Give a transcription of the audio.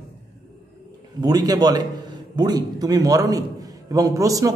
বুড়িকে বলে, বুড়ি তুমি মরনি? এবং প্রশ্ন।